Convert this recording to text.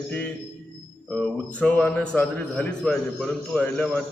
जयंती उत्सवाने साजरी झालीच पाहिजे, परंतु अहिल्या.